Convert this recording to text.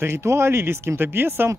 ритуале или с каким-то бесом.